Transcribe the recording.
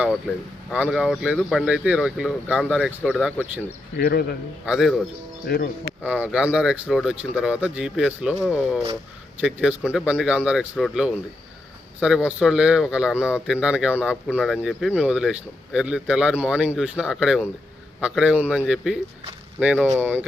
కావట్లేదు, ఆన్ కావట్లేదు. బండి అయితే 20 kilo Gandhar X road దాకా వచ్చింది. ఏ రోజు అది? అదే రోజు. ఏ రోజు? గాంధార్ ఎక్స్ రోడ్ వచ్చిన తర్వాత జీపీఎస్లో చెక్ చేసుకుంటే బండి గాంధార్ ఎక్స్ రోడ్లో ఉంది. సరే వస్తాడులే, ఒకవేళ అన్న తినడానికి ఏమైనా ఆపుకున్నాడని చెప్పి మేము వదిలేసినాం. ఎర్లీ తెల్లారి మార్నింగ్ చూసినా అక్కడే ఉంది. అక్కడే ఉందని చెప్పి నేను ఇంకా.